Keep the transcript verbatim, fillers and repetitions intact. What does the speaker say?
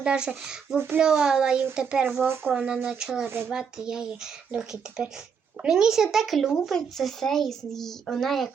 Даже виплювала їй тепер в око, вона почала ревати, я її доки тепер. Мені ся так любить це все, і вона як.